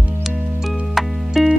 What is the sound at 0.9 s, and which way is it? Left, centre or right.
Music, centre.